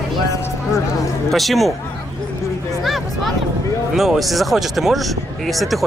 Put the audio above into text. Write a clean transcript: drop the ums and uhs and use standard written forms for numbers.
Почему? Не знаю, посмотрим. Ну, если захочешь, ты можешь? Если ты хочешь.